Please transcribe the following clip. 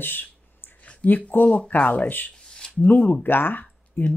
E colocá-las no lugar e no